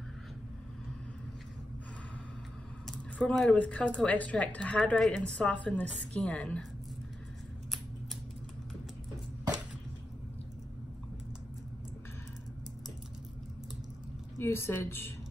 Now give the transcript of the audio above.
Formulated with cocoa extract to hydrate and soften the skin. Usage.